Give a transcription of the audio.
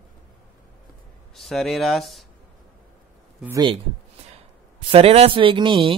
સરેરાશ વેગ. સરેરાશ વેગની.